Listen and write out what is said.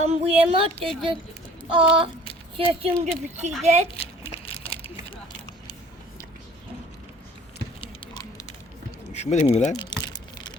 Bu yemek dedim. Aa, sesim de bisiklet. Üşümedin mi lan?